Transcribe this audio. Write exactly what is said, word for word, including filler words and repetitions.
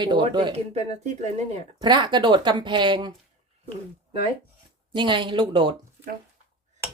โดดด้วย โอ้จะกินเป็นอาทิตย์เลยเนี่ยเนี่ย พระกระโดดกำแพง อืมไหน นี่ไง ลูกโดด เอา